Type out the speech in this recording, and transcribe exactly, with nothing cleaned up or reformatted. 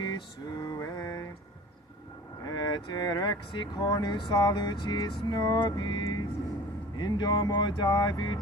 Suae, et erexit cornu salutis nobis in domo David.